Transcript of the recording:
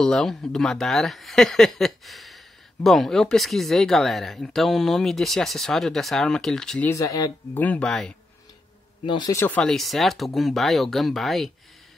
Do Madara. Bom, eu pesquisei, galera. Então o nome desse acessório, dessa arma que ele utiliza é Gunbai. Não sei se eu falei certo, Gunbai ou Gunbai.